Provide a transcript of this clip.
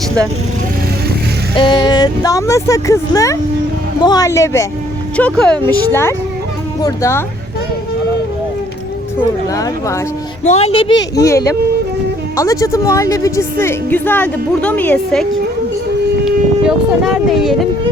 Damla sakızlı muhallebi. Çok övmüşler. Burada turlar var. Muhallebi yiyelim. Alaçatı muhallebicisi güzeldi. Burada mı yesek? Yoksa nerede yiyelim?